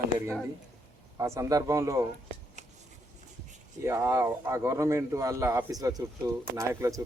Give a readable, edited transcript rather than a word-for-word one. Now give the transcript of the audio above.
జరిగింది. ఆ సందర్భంలో ఆ గవర్నమెంట్ వాళ్ళ ఆఫీసుల చుట్టూ, నాయకుల చుట్టూ.